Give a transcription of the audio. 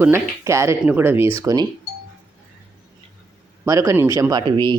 క్యారెట్ను కూడా వేసుకొని మరొక నిమిషం పాటు.